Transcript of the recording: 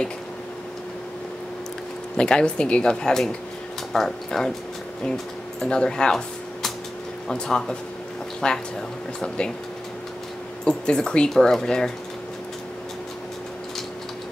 Like I was thinking of having our another house on top of a plateau or something. Oh, there's a creeper over there.